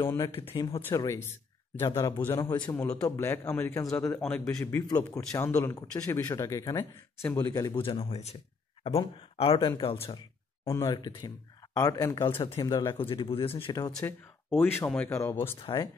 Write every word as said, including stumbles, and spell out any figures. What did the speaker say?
অন্য একটি থিম হচ্ছে রেস, যার দ্বারা বোঝানো হয়েছে মূলত ব্ল্যাক আমেরিকানসরা অনেক বেশি বিপ্লব করছে, আন্দোলন করছে, সে বিষয়টাকে এখানে সিম্বলিক্যালি বোঝানো হয়েছে। এবং art and culture অন্য আরেকটি theme. Art and culture theme দ্বারা লেখক যেটি বুঝিয়েছেন সেটা হচ্ছে ওই সময়কার অবস্থায়।